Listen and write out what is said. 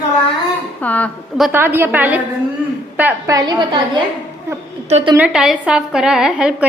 हाँ बता दिया पहले, पहले बता दिया। तो तुमने टाइल्स साफ करा है, हेल्प।